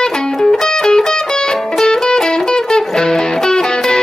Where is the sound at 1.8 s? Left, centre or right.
Left.